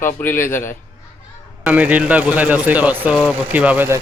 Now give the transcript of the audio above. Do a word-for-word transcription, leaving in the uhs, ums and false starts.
সব রিল এই জায়গায়। আমি রিলটা গুছাইতেছি কত কিভাবে।